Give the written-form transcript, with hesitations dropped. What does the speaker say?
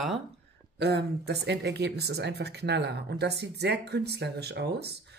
Das Endergebnis ist einfach Knaller und das sieht sehr künstlerisch aus.